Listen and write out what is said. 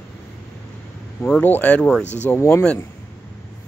Myrtle Edwards is a woman.